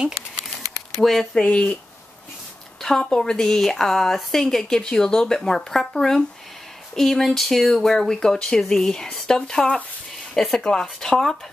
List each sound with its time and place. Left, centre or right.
1.0 s speech: centre
1.4 s speech: centre
2.8 s a woman's voice: centre